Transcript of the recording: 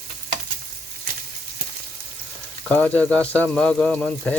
가져가서 먹으면 돼.